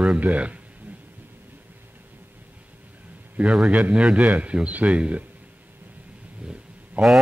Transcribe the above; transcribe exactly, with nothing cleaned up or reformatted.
Of death. If you ever get near death, you'll see that all